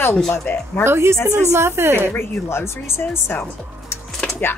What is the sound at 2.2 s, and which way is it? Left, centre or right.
Speech, left.